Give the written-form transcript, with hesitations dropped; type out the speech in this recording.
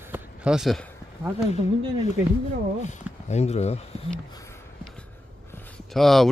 알았어요. 아까 또 운전하니까 힘들어. 안 힘들어요. 자, 우리.